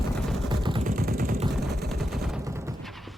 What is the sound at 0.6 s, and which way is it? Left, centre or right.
Vehicle, centre.